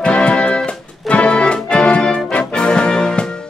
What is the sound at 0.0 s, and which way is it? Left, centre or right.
Music, left.